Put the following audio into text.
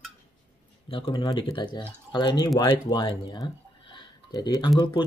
Ini aku minum dikit aja. Kalau ini white wine ya. Jadi anggur putih.